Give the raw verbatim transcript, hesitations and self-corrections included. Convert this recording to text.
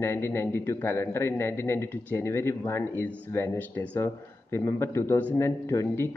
nineteen ninety-two calendar. In nineteen ninety-two, January first is Wednesday. So remember, two thousand twenty.